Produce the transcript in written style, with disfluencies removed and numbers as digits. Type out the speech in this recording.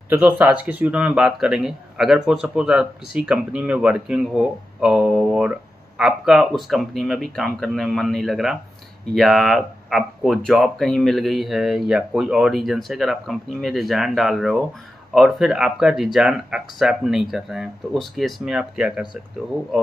तो दोस्तों आज की इस वीडियो में बात करेंगे, अगर फॉर सपोज आप किसी कंपनी में वर्किंग हो और आपका उस कंपनी में भी काम करने में मन नहीं लग रहा, या आपको जॉब कहीं मिल गई है, या कोई और रीजन से अगर आप कंपनी में रिजाइन डाल रहे हो और फिर आपका रिजाइन एक्सेप्ट नहीं कर रहे हैं, तो उस केस में आप क्या कर सकते हो।